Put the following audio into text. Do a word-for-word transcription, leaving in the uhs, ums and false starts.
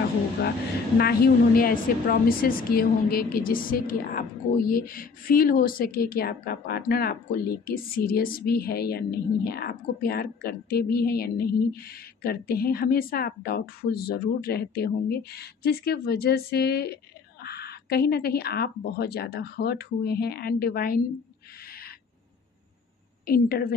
होगा, ना ही उन्होंने ऐसे प्रॉमिसेस किए होंगे कि जिससे कि आपको ये फील हो सके कि आपका पार्टनर आपको लेके सीरियस भी है या नहीं है, आपको प्यार करते भी हैं या नहीं करते हैं। हमेशा आप डाउटफुल ज़रूर रहते होंगे, जिसके वजह से कहीं ना कहीं आप बहुत ज़्यादा हर्ट हुए हैं and divine intervention.